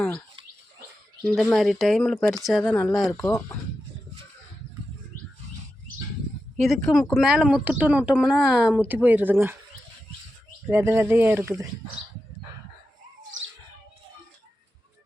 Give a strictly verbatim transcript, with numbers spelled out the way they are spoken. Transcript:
இந்த மாதிரி டைமில் பறித்தா தான் நல்லாயிருக்கும். இதுக்கு மேலே முத்துட்டுன்னு விட்டோம்னா முத்தி போயிடுதுங்க. வித விதையாக இருக்குது.